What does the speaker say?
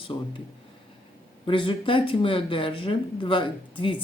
В результаті ми одержимо 2.